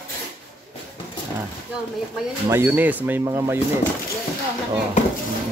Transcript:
Ah. Mayonnaise, may mga mayonnaise. Oh.